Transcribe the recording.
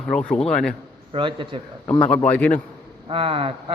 เราสูงเท่าไหร่เนี่ย 170 น้ำหนักปล่อยๆทีนึง อ่า